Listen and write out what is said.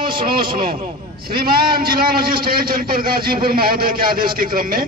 सुनो सुनो, श्रीमान जिला मजिस्ट्रेट जनपद गाजीपुर महोदय के आदेश के क्रम में।